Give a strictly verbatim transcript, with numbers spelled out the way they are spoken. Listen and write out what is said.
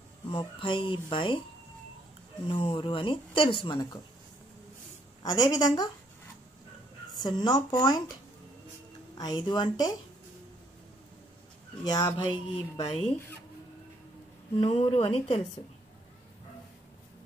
ముప్పై బై నూరు అని తెలుసు మనకు. అదేవిధంగా సున్నా పాయింట్ ఐదు అంటే యాభై బై నూరు అని తెలుసు.